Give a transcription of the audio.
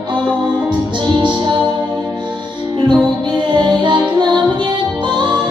Od dzisiaj lubię, jak na mnie.